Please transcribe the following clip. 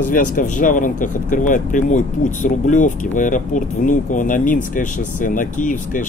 Развязка в Жаворонках открывает прямой путь с Рублевки в аэропорт Внуково, на Минское шоссе, на Киевское